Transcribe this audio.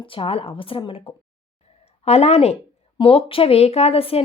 చాలా అవసరం మనకు. అలానే మోక్ష ఏకాదశి.